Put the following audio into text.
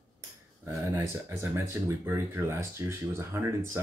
And as I mentioned, we buried her last year. She was 107